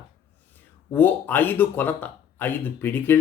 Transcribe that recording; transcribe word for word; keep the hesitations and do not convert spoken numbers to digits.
ఓ ఐదు కొలత, ఐదు పిడికిళ్ళ.